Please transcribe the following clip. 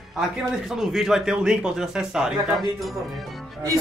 Aqui na descrição do vídeo vai ter o link pra vocês acessarem. Então... Ítalo também.